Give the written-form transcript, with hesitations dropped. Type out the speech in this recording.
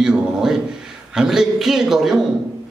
हो है। हामीले के गर्यौँ?